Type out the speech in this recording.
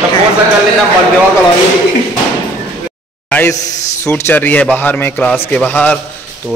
कौन सा कर लेना बलदेवा colony. Guys shoot चल रही है बाहर में, क्लास के बाहर। तो।